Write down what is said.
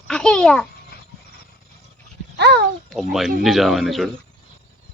అయ్యో. అమ్మ, ఎన్ని జామైనాయి చూడు.